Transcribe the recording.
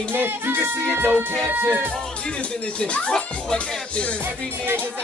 Man, you can see it, no caption. All leaders in this shit. Fuck who I caption. Every man is a